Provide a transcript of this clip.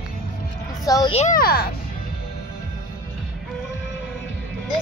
So yeah.